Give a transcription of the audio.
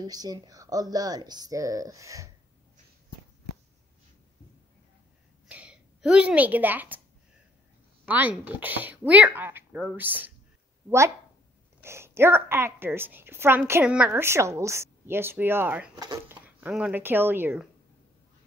A lot of stuff. Who's making that? I did. We're actors. What? You're actors from commercials. Yes, we are. I'm gonna kill you.